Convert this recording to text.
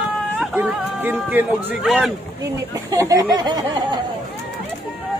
Si Kinkin og si Kuan. Kinit. Kinit.